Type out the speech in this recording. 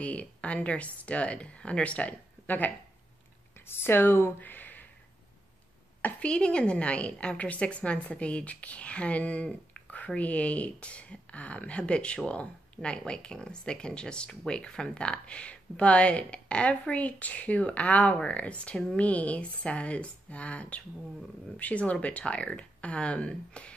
Understood. Understood. Okay. So a feeding in the night after 6 months of age can create habitual night wakings. They can just wake from that. But every 2 hours to me says that she's a little bit tired.